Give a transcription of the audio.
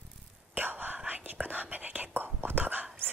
今日はあいにくの雨で結構音が。